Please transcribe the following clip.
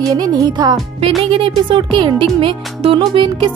DNA नहीं था। Ben again episode के एंडिंग में दोनों बेन के।